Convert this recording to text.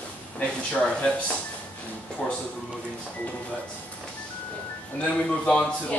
Making sure our hips and torsos were moving a little bit. And then we moved on to the